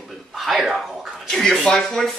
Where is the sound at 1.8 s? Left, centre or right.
Centre.